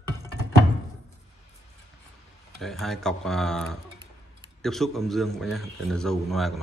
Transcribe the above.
Đấy, hai cọc tiếp xúc âm dương các bạn nhé. Đây là dầu loa của nó.